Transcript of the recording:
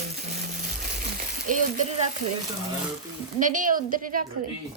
ایہہ ادھر ہی رکھ لے۔ نہیں نہیں، ادھر ہی رکھ لے۔